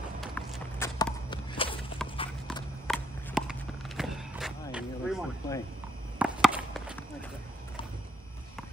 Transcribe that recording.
3-1. Play.